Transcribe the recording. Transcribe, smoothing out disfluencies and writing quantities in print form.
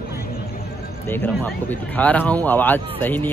देख रहा हूँ, आपको भी दिखा रहा हूँ, आवाज़ सही नहीं।